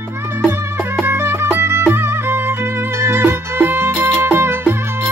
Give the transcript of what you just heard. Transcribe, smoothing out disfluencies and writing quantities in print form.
(no speech)